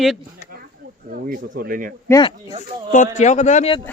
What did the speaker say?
อีก โอ้ยสดๆเลยเนี่ย เนี่ย สดเขียวกระเดิมอีก